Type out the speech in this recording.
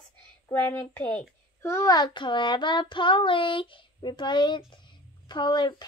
Grunted Pig. Hooah, clever Polly, replied Polly.